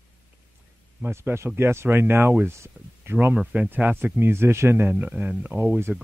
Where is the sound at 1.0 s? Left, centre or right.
Right.